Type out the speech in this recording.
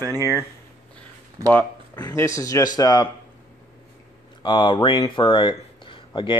In here, but this is just a ring for a gas.